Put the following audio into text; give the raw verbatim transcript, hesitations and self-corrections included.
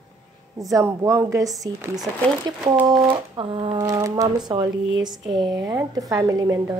Zamboanga City. So, thank you po, uh, Ma'am Solis and to Family Mendoza.